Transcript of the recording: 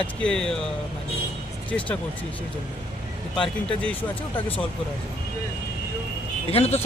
আজকে মানে চেষ্টা করছি সেই জন্য যে পার্কিংটা যে ইস্যু আছে ওটাকে সলভ করার জন্য। এখানে তো।